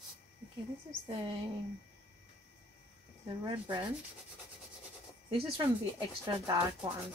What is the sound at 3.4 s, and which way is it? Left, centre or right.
Speech, centre.